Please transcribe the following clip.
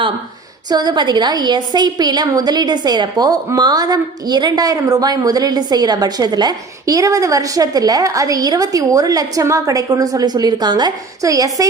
So வந்து பார்த்தீங்கன்னா எஸ்ஐபியில் முதலீடு செய்கிறப்போ மாதம் 2000 ரூபாய் முதலீடு செய்கிற பட்சத்தில் 20 வருஷத்தில் அது 21 லட்சமாக கிடைக்கும்னு சொல்லியிருக்காங்க. So SI.